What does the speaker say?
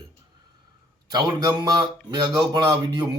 ચાવંડ ગામમાં મેં અગાઉ પણ આ વિડીયો.